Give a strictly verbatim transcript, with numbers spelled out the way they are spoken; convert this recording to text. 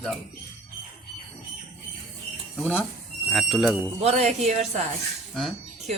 জাল নেবো না? একটু লাগবো। বড় একই এবার চাস। হ্যাঁ।